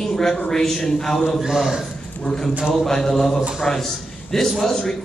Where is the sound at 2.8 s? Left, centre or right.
Centre.